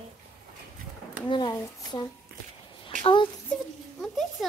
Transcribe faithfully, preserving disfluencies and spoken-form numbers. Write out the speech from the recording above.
Нравится. А вот эти вот, вот эти.